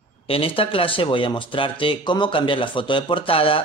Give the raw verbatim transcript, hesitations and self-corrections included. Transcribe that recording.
En esta clase voy a mostrarte cómo cambiar la foto de portada.